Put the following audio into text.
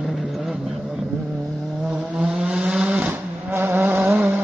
(no speech)